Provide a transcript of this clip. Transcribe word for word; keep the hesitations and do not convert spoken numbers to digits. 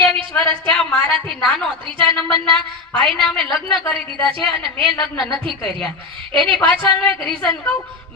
અઠ્યાવીસ વર્ષ થયા, મારાથી નાનો ત્રીજા નંબરના ભાઈના અમે લગ્ન કરી દીધા છે અને મેં લગ્ન નથી કર્યા. એની પાછળનું એક રીઝન કહું.